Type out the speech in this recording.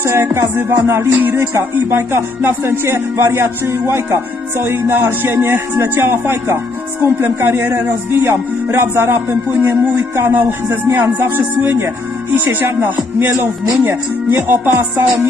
Przekazywana liryka i bajka na wstępie wariat czy łajka, co i na ziemię zleciała fajka. Z kumplem karierę rozwijam, rap za rapem płynie, mój kanał ze zmian zawsze słynie. I się ziarna mielą w młynie, nie opasałem.